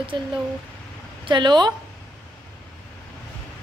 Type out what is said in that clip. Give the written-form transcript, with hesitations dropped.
चलो चलो।